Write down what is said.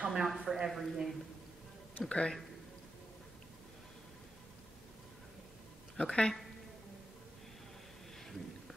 Come out for every game. Okay. Okay.